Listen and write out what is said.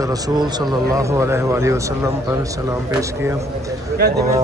रसूल सल्लल्लाहु अलैहि वसल्लम पर सलाम पेश किया। और।